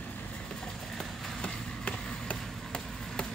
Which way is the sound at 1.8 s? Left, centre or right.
Left.